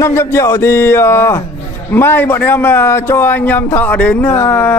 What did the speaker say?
500 triệu thì mai bọn em cho anh em thợ đến.